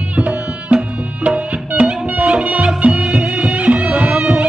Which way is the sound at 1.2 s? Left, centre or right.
Right.